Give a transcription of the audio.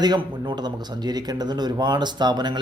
അധികം മുന്നോട്ട് നമുക്ക് സഞ്ചരിക്കേണ്ടതുണ്ട്. ഒരുപാട് സ്ഥാപനങ്ങൾ.